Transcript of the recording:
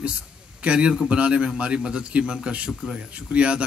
इस कैरियर को बनाने में हमारी मदद की, मैं उनका शुक्रिया अदा।